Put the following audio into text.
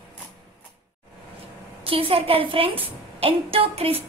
చూసారు కదా ఫ్రెండ్స్, ఎంతో క్రిస్పీ.